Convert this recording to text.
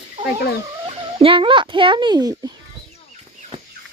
ไปกันเลย ย่างเลาะแถวนี่